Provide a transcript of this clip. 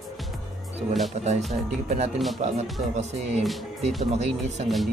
So wala pa tayo sa, di pa natin mapaangat to kasi dito makinis hanggang dito.